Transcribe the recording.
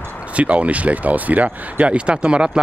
Sieht auch nicht schlecht aus wieder. Ja, ich dachte mal, Radler.